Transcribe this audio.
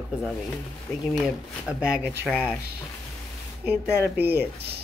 Was on me. They give me a bag of trash. Ain't that a bitch?